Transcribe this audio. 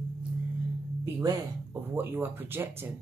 Beware of what you are projecting.